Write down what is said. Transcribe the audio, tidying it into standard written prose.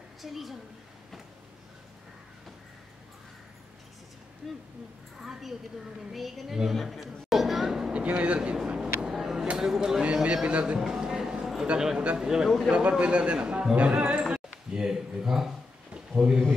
चली जाऊंगी। हाथ ही हो गए दोनों के। मैं ये करने वाली हूँ, आप ऐसे। एक इधर की मुझे पिलर दे, उठा उठा, प्रॉपर पिलर देना। ये देखा, खोल के देखो।